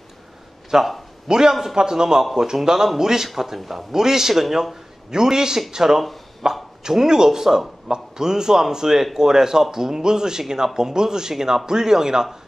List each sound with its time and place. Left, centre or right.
0.7 s speech: centre
3.5 s a man's voice: centre
3.9 s a man's voice: centre